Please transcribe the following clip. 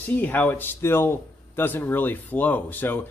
See how it still doesn't really flow. So